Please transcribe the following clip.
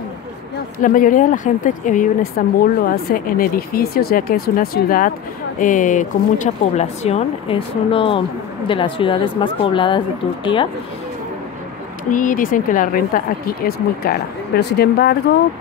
La mayoría de la gente que vive en Estambul lo hace en edificios, ya que es una ciudad con mucha población. Es una de las ciudades más pobladas de Turquía. Y dicen que la renta aquí es muy cara. Pero sin embargo,